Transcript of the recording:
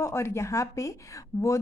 और यहाँ पे वो।